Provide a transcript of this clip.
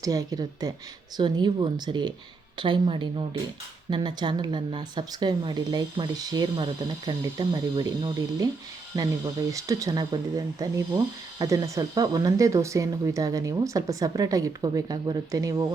ಟೇಸ್ಟಿಯಾಗಿರುತ್ತೆ. ಸೊ ನೀವು ಒಂದ್ಸರಿ ಟ್ರೈ ಮಾಡಿ ನೋಡಿ. ನನ್ನ ಚಾನಲನ್ನು ಸಬ್ಸ್ಕ್ರೈಬ್ ಮಾಡಿ, ಲೈಕ್ ಮಾಡಿ, ಶೇರ್ ಮಾಡೋದನ್ನು ಖಂಡಿತ ಮರಿಬೇಡಿ. ನೋಡಿ, ಇಲ್ಲಿ ನಾನಿವಾಗ ಎಷ್ಟು ಚೆನ್ನಾಗಿ ಬಂದಿದೆ ಅಂತ. ನೀವು ಅದನ್ನು ಸ್ವಲ್ಪ ಒಂದೊಂದೇ ದೋಸೆಯನ್ನು ಹುಯ್ದಾಗ ನೀವು ಸ್ವಲ್ಪ ಸಪ್ರೇಟಾಗಿ ಇಟ್ಕೋಬೇಕಾಗಿ ಬರುತ್ತೆ. ನೀವು.